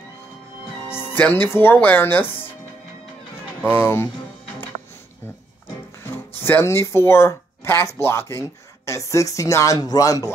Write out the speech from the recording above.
74 awareness, 74 pass blocking, and 69 run blocking.